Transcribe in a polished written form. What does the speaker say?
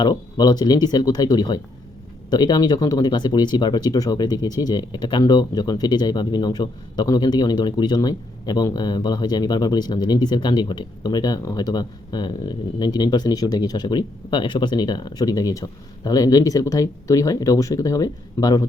12 বলা হচ্ছে লেন্টিসেল কোথায় তৈরি হয়। তো এটা আমি যখন তোমাদের ক্লাসে পড়িয়েছি বারবার চিত্র সহকারে দেখিয়েছি যে একটা কাণ্ড যখন ফেটে যায় বা বিভিন্ন অংশ, তখন ওখান থেকে অনেক ধরনের কুড়ি জন্মায় এবং বলা হয় যে আমি বারবার বলেছিলাম যে লেন্টিসেল কাণ্ডে ঘটে। তোমরা এটা হয়তো বা 99% শিওর দেখিয়েছো আশা করি, বা 100% এটা সঠিক দেখিয়েছো। তাহলে লেন্টিসেল কোথায় তৈরি হয়, এটা অবশ্যই কোথায় হবে? 12-র।